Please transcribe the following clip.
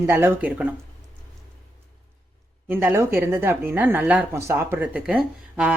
இந்த அளவுக்கு இருக்கணும். இந்த அளவுக்கு இருந்தது அப்படின்னா நல்லாயிருக்கும் சாப்பிட்றதுக்கு.